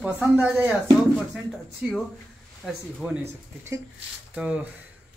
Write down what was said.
पसंद आ जाए या 100% अच्छी हो, ऐसी हो नहीं सकती, ठीक। तो।